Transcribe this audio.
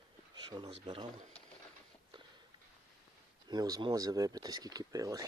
Що назбирав? Не у змозі випити скільки пива.